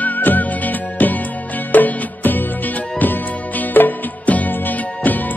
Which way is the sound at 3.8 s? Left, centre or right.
Left.